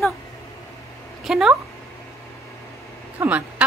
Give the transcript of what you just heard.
No. Cannot? Come on.